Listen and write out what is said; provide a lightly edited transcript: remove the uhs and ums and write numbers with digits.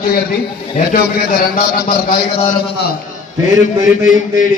ഉയർത്തി ഏറ്റവും മികച്ച രണ്ടാം നമ്പർ കായിക താരമെന്ന പേരും പെരുമയും നേടി.